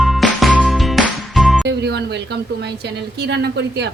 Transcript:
Everyone, welcome to my channel. কি রান্না করিতে।